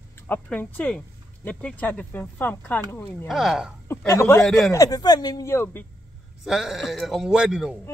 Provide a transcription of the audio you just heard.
Ɔprinte ne picture de femfam car no ho nyinaa. Ah, ɛno nso ɛdeɛ no. Ɛsɛ sɛ mem yɛ obi. Sɛ ɔmo wedding o.